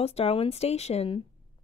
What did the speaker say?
Darwin Station.